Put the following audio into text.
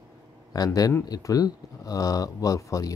and then it will work for you.